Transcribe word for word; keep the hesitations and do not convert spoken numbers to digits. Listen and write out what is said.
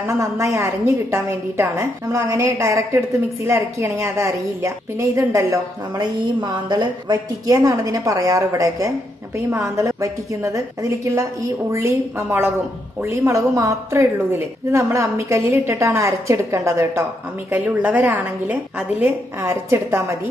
കാരണം നന്നായി അരഞ്ഞു കിട്ടാൻ വേണ്ടിയിട്ടാണ്. നമ്മൾ അങ്ങനെ ഡയറക്റ്റ് എടുത്ത് മിക്സിയിൽ അരക്കുകയാണെങ്കിൽ അത് അരയില്ല. പിന്നെ ഇതുണ്ടല്ലോ, നമ്മൾ ഈ മാന്തള് വറ്റിക്കുക എന്നാണ് ഇതിനെ പറയാറ് ഇവിടെയൊക്കെ. അപ്പൊ ഈ മാന്തള് വറ്റിക്കുന്നത് അതിലേക്കുള്ള ഈ ഉള്ളി മുളകും ഉള്ളി മുളകും മാത്രമേ ഉള്ളൂ ഇതില്. ഇത് നമ്മൾ അമ്മിക്കല്ലിൽ ഇട്ടിട്ടാണ് അരച്ചെടുക്കേണ്ടത് കേട്ടോ. അമ്മിക്കല്ലുള്ളവരാണെങ്കിൽ അതില് അരച്ചെടുത്താൽ മതി.